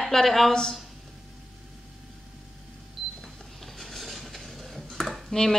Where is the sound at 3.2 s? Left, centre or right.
Centre.